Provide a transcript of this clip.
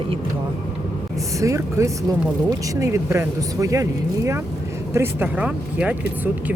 І 2. Сир кисломолочний від бренду «Своя лінія», 300 грам, 5%